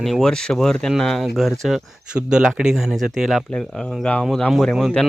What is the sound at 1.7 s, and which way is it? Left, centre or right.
Speech, centre.